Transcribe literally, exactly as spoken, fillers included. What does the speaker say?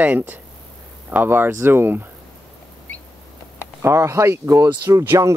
Of our zoom. Our hike goes through jungle.